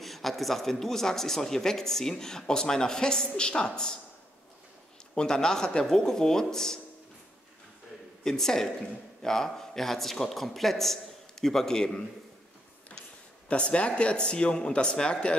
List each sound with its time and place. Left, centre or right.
0.0 s speech: centre
5.1 s speech: centre
8.2 s a man's voice: centre
13.5 s speech: left